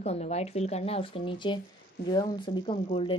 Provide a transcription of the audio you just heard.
को हमें white fill करना है और उसके नीचे जो है उन सभी को हम गोल्डन।